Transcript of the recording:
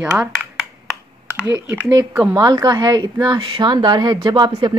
यार ये इतने कमाल का है, इतना शानदार है। जब आप इसे अपने